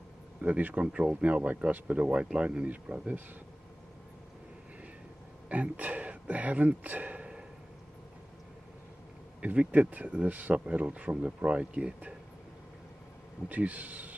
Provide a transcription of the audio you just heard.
That is controlled now by Casper the White Lion and his brothers. And they haven't evicted this subadult from the pride yet, which is